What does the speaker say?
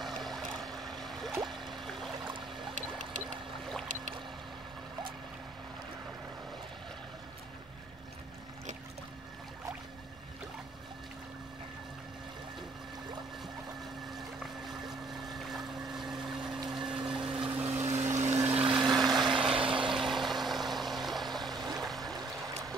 (no speech)